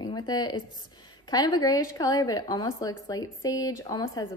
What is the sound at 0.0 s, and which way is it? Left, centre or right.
A woman's voice, centre.